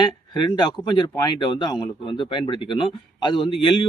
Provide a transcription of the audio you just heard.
2 acupuncture பாயிண்ட்டை வந்து அவங்களுக்கு வந்து பயன்படுத்திக்கணும். அது வந்து LU